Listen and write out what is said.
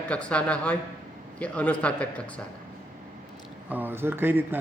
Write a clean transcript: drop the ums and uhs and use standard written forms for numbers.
કક્ષાના હોય કે અનુસ્નાતક કક્ષાના. સર, કઈ રીતના?